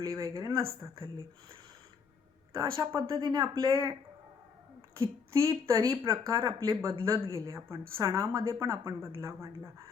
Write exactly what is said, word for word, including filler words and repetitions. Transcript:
वगैरे नसतात हल्ली. तर अशा पद्धतीने आपले कितीतरी प्रकार आपले बदलत गेले. आपण सणामध्ये पण आपण बदलाव आणला.